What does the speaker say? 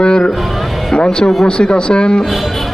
মঞ্চে উপস্থিত আছেন।